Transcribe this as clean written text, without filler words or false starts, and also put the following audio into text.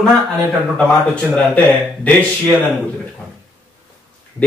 అనేటటువంటి మాట వచ్చిందిరా అంటే డేషియల్ అని గుర్తుపెట్టుకోండి.